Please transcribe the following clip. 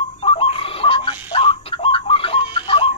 (no speech)